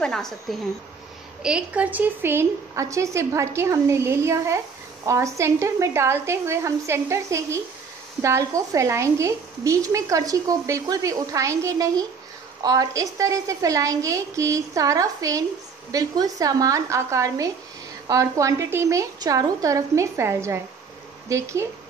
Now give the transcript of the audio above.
बना सकते हैं। एक करछी फेन अच्छे से भर के हमने ले लिया है और सेंटर में डालते हुए हम सेंटर से ही दाल को फैलाएंगे। बीच में करछी को बिल्कुल भी उठाएंगे नहीं और इस तरह से फैलाएंगे कि सारा फेन बिल्कुल समान आकार में और क्वांटिटी में चारों तरफ में फैल जाए। देखिए।